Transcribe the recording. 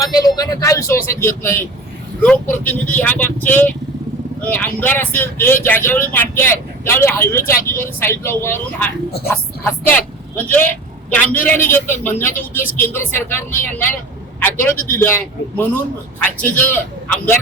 लोकांना काय विश्वासात घेत नाही? लोकप्रतिनिधी ह्या बाबचे आमदार असेल, ते ज्या ज्यावेळी मांडतात त्यावेळी हायवेचे अधिकारी साईडला उभारून हसतात, म्हणजे गांभीर्याने घेतात. म्हणण्याचा उद्देश, केंद्र सरकारने यांना अथॉरिटी दिल्या म्हणून खालचे जे आमदार.